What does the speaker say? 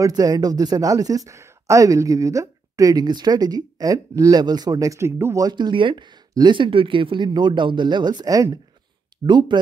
Towards the end of this analysis, I will give you the trading strategy and levels for next week. Do watch till the end, listen to it carefully, note down the levels, and do press